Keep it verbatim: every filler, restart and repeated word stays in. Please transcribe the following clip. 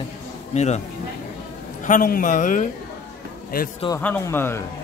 Mira. 한옥마을, esto 한옥마을.